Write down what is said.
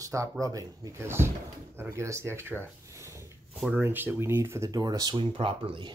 Stop rubbing, because that'll get us the extra 1/4 inch that we need for the door to swing properly.